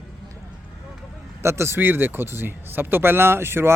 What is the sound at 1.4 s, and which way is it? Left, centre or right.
Speech, right.